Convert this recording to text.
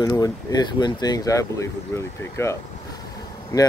is when things, I believe, would really pick up. Now,